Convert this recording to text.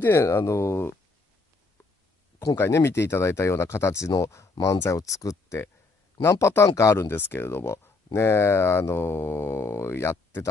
で、今回ね、見ていただいたような形の漫才を作って、何パターンかあるんですけれども、ね、やってた。